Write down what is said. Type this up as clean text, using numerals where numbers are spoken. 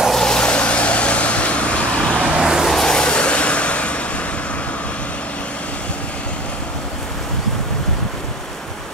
(no speech)